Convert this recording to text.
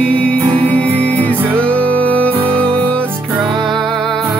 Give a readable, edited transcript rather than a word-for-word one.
Christ.